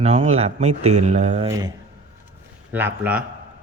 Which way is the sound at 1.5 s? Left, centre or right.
Centre.